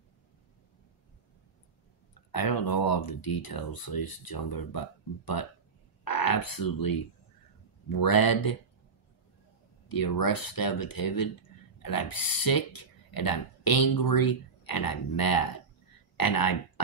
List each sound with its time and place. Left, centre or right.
2.3 s speech: left
9.8 s speech: left